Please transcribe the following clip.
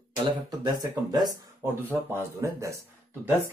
पहला फैक्टर 10 एकम 10 और दूसरा 5 दूने 10, तो 10।